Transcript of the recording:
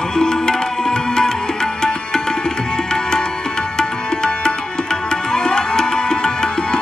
(no speech)